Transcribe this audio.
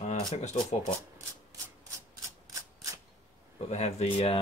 I think they're still 4-pot. But they have the